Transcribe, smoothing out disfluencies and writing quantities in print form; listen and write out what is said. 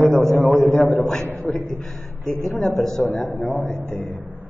Si no me voy del tema, pero era una persona, ¿no?